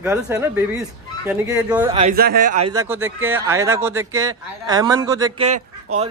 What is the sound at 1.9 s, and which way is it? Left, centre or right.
Speech, right.